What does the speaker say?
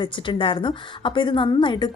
വെച്ചിട്ടുണ്ടായിരുന്നു. അപ്പോൾ ഇത് നന്നായിട്ട്